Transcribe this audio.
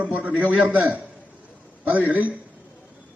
போன்ற மிக உயர்ந்த பதவிகளில்.